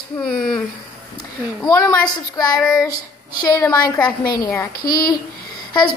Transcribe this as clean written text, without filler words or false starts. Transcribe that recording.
One of my subscribers, Shay the Minecraft Maniac. He has